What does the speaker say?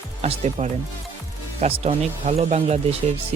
আসতে পারেন। কাজটা অনেক ভালো। বাংলাদেশের।